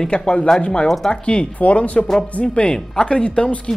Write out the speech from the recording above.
Que a qualidade maior está aqui, fora no seu próprio desempenho. Acreditamos que